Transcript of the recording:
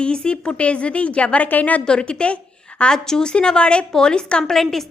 CC ఫుటేజ్ది ఎవరికైనా దొరికితే ఆ చూసిన వాడే పోలీస్ కంప్లైంట్.